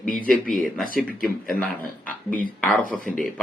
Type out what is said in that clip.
ബിജെപിയെ നശിപ്പിക്കും എന്നാണ് ആർഎസ്എസിന്റെ.